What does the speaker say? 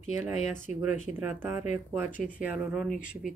Pielea îi asigură hidratare cu acid hialuronic și